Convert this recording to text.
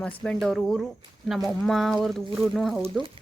Husband ಅವ್ರ ಊರು, ನಮ್ಮ ಅಮ್ಮ ಅವ್ರದ್ದು ಊರೂ ಹೌದು.